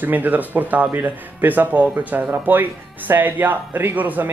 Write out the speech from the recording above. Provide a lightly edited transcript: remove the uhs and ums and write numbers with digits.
Facilmente trasportabile, pesa poco, eccetera. Poi sedia rigorosamente.